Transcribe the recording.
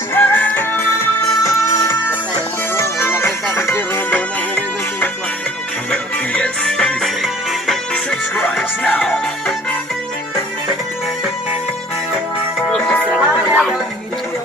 Yes, Music. Subscribe now.